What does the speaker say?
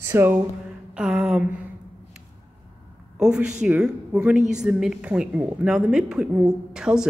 So over here, we're going to use the midpoint rule. Now, the midpoint rule tells